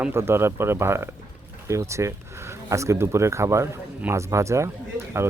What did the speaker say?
তো ধরার পরে হচ্ছে আজকে দুপুরের খাবার মাছ ভাজা আর।